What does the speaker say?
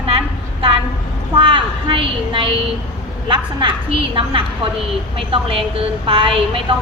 นั้นการขว้างให้ใน ลักษณะที่น้ำหนักพอดี ไม่ต้องแรงเกินไป ไม่ต้อง